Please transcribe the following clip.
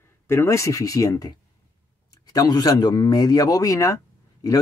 Pero no es eficiente. Estamos usando media bobina y la